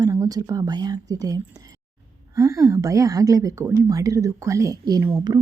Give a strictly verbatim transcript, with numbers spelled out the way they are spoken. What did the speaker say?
ನಂಗೊಂದು ಸ್ವಲ್ಪ ಭಯ ಆಗ್ತಿದೆ. ಹಾಂ, ಭಯ ಆಗಲೇಬೇಕು. ನೀವು ಮಾಡಿರೋದು ಕೊಲೆ. ಏನು ಒಬ್ಬರು.